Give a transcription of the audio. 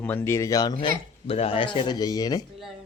મંદિરે જવાનું છે, બધા આવ્યા છે તો જઈએ ને.